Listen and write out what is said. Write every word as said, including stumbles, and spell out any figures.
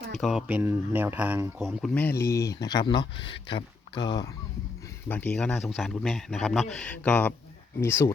ก็เป็นแนวทางของคุณแม่ลีนะครับเนาะครับก็ บางทีก็น่าสงสารคุณแม่นะครับเนาะก็มีสูตร